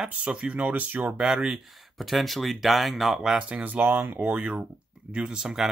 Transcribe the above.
So if you've noticed your battery potentially dying, not lasting as long, or you're using some kind